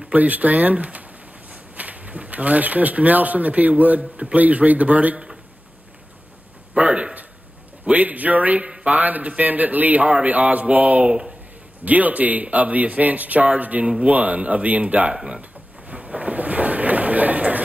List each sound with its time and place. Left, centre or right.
0.1 s speech: right
6.8 s a sound: right
8.8 s speech: right
11.1 s speech: right
11.8 s speech: right
15.1 s speech: centre
15.9 s a sound: right